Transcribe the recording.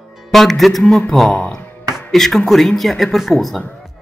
Pak ditë më parë, ish-konkurrentja e Përputhen.